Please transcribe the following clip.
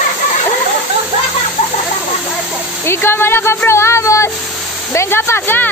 ¿Y cómo lo comprobamos? Venga para acá.